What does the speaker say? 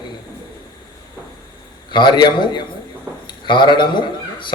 కార్యము, కారణము.